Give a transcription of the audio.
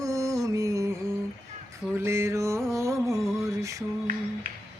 তুমি ফুলের মরশুম।